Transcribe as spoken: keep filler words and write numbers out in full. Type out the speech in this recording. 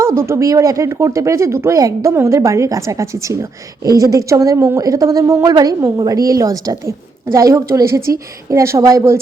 দুটো বিয়ে বাড়ি অ্যাটেন্ড করতে পেরেছি, দুটোই একদম আমাদের বাড়ির কাছাকাছি ছিল। এই যে দেখছো আমাদের মঙ্গল, এটা তো আমাদের মঙ্গলবাড়ি, মঙ্গলবাড়ি এই লজটাতে। যাই হোক, চলে এসেছি। এরা সবাই বলছে।